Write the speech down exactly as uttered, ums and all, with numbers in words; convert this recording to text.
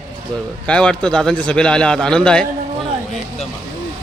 बरोबर. काय वाटतं, दादांच्या सभेला आल्या आज आनंद आहे? हो, एकदम.